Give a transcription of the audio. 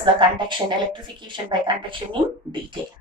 The conduction, electrification by conduction in detail.